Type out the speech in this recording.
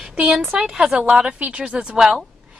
The inside has a lot of features as well.